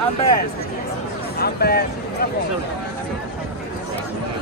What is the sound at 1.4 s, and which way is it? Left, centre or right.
Speech, left.